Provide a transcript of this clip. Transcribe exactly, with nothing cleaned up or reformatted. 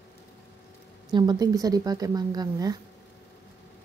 Yang penting bisa dipakai manggang ya.